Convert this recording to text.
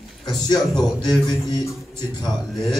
Ka siahhlawh David ih cithlah le.